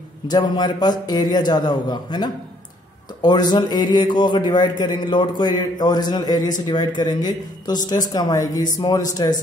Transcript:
जब हमारे पास एरिया ज़्यादा होगा, है ना। तो ओरिजिनल एरिया को अगर डिवाइड करेंगे, लोड को ओरिजिनल एरिया से डिवाइड करेंगे तो स्ट्रेस कम आएगी, स्मॉल स्ट्रेस।